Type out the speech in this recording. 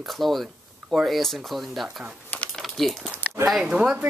Clothing or asnclothing.com. Yeah. Hey, the one thing.